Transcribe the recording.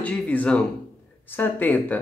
Divisão. 70.